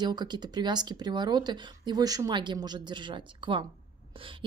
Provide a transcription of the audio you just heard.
Делал какие-то привязки, привороты, его еще магия может держать к вам.